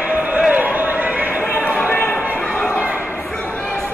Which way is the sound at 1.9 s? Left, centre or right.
Left.